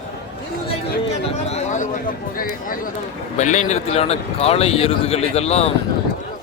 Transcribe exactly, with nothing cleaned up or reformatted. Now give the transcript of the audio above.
வெள்ளை நிறத்திலான காளை எருதுகள் இதெல்லாம்.